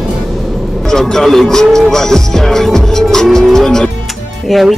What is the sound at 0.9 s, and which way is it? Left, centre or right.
Music, centre.